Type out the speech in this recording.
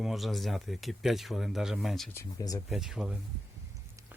Можна зняти, які 5 хвилин, навіть менше, ніж за 5 хвилин.